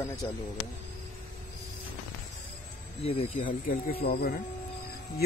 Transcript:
आने चालू हो गए। ये देखिए हल्के हल्के फ्लावर हैं।